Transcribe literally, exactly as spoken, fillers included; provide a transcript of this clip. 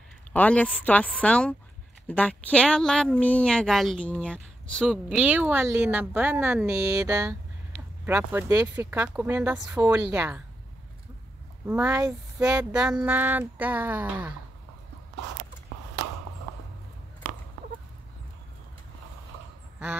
Olha a situação daquela minha galinha. Subiu ali na bananeira para poder ficar comendo as folhas. Mas é danada.